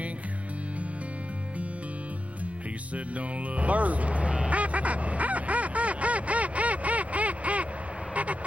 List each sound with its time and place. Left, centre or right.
3.2 s quack: right
8.1 s vehicle: right